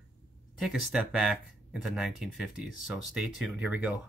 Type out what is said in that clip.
Take a step back into the 1950s, so stay tuned. Here we go.